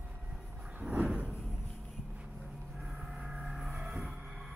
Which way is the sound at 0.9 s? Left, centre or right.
Right.